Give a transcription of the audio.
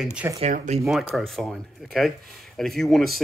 Then check out the Microfine, okay? And if you want to